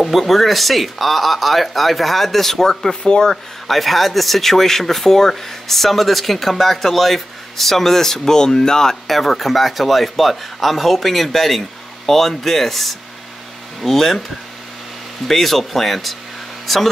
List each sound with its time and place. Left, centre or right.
0.0 s speech: centre
3.0 s speech: left
3.6 s speech: centre
9.0 s speech: centre
15.2 s speech: centre